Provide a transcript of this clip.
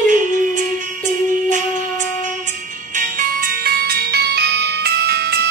വരുന്നിട്ടില്ല.